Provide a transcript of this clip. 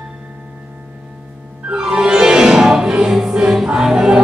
It all begins with